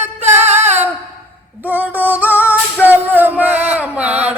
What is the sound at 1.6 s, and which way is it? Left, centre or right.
Female singing, right.